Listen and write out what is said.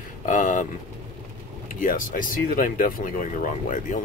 Yes, I see that I'm definitely going the wrong way. The only